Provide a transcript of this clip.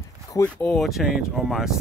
Quick oil change on my